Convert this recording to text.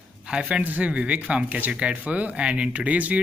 Hi friends, this is Vivek from Gadget Guide for you, and in today's video